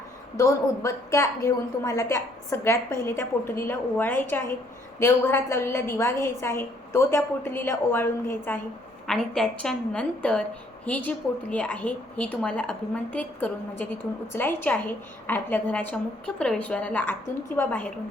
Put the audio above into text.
दोन उदबत्त्या घेऊन तुम्हाला त्या सगळ्यात पहिले त्या पोटलीला ओवाळायच्या आहेत. देवघरात लावलेला दिवा घ्यायचा आहे, तो त्या पोटलीला ओवाळून घ्यायचा आहे आणि त्याच्यानंतर ही जी पोटली आहे ही तुम्हाला अभिमंत्रित करून म्हणजे तिथून उचलायची आहे आणि आपल्या घराच्या मुख्य प्रवेशद्वाराला आतून किंवा बाहेरून.